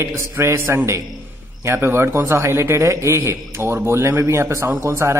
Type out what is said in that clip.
Stray Sunday. यहाँ पे word कौन सा हाईलाइटेड है? ए है, और बोलने में भी यहाँ पे साउंड कौन सा आ रहा